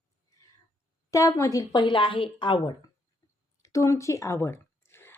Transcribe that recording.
त्यामधील पहिला आहे आवड. तुमची आवड.